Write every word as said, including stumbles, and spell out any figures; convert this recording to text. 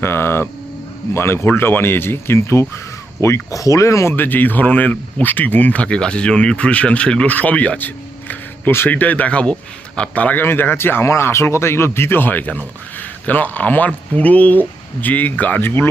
মানে ঘোলটা বানিয়েছি, কিন্তু ওই খোলের মধ্যে যেই ধরনের পুষ্টিগুণ থাকে গাছের জন্য, নিউট্রিশন, সেগুলো সবই আছে। তো সেইটাই দেখাবো। আর তার আগে আমি দেখাচ্ছি আমার আসল কথা, এগুলো দিতে হয় কেন কেন আমার পুরো যে গাছগুলো।